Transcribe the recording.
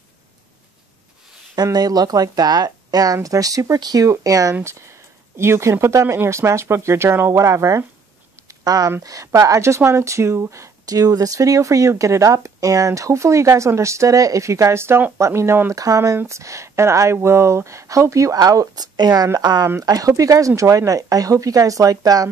And they look like that, and they're super cute, and you can put them in your Smashbook, your journal, whatever. But I just wanted to do this video for you, get it up, and hopefully you guys understood it. If you guys don't, let me know in the comments, and I will help you out. And I hope you guys enjoyed, and I hope you guys like them.